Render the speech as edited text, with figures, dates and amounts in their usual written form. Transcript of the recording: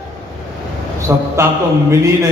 सत्ता तो मिली।